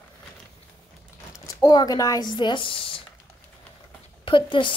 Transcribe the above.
Let's organize this. Put this